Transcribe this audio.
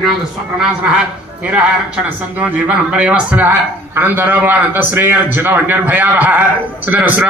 స్వప్రణాశనః తీరః రక్షణ సంతో జీవనం పర్యవస్థితః అనంతరోపానంతశ్రేయర్జిత వన్యర్భయావహ చతురస్ర.